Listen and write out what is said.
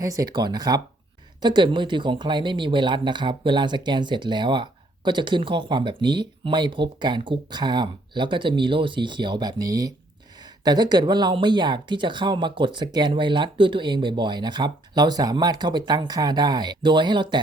ให้เสร็จก่อนนะครับ ถ้าเกิดมือถือของใครไม่มีไวรัสนะครับ เวลาสแกนเสร็จแล้วอ่ะก็จะขึ้นข้อความแบบนี้ไม่พบการคุกคาม แล้วก็จะมีโล่สีเขียวแบบนี้ แต่ถ้าเกิดว่าเราไม่อยากที่จะเข้ามากดสแกนไวรัสด้วยตัวเองบ่อยๆนะครับ เราสามารถเข้าไปตั้งค่าได้ โดยให้เราแตะ